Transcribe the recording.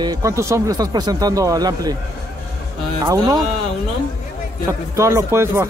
¿Cuántos ohms le estás presentando al ampli? ¿A uno? A un ohm. O sea, tú lo puedes bajar.